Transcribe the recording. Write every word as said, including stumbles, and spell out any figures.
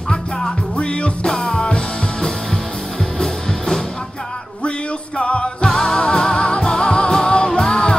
I got real scars. I got real scars. I'm alright.